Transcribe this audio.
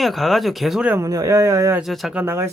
가가지고 개소리 하면요. 야야야, 저 잠깐 나가 있어.